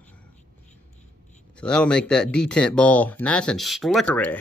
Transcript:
So that'll make that detent ball nice and slickery.